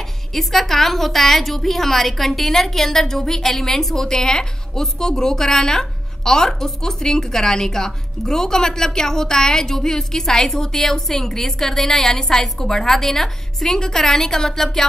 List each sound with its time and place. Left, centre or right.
0.3 s a woman's voice: centre